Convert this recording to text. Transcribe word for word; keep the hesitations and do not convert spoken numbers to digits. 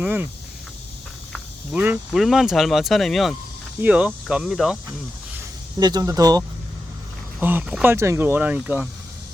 물, 물만 잘 맞춰내면 이어갑니다. 음. 근데 좀 더 더 아, 폭발적인 걸 원하니까.